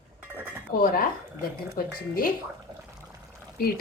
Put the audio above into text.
కూర దగ్గరికి వచ్చింది. ఈ.